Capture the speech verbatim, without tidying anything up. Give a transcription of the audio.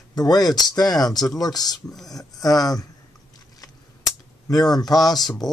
The way it stands, it looks uh, near impossible.